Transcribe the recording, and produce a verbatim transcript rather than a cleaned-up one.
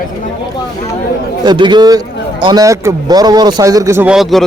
এদিকে অনেক বড় বড় সাইজের কিছু বলদ গরু।